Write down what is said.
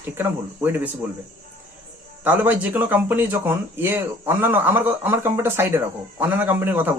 ঠিক কেন ভুল? ওয়েট বেশি বলবে। তাহলে ভাই যে কোনো কোম্পানি যখন অন্যান্য আমার কোম্পানিটা সাইডে রাখো, অন্যান্য কোম্পানির কথা।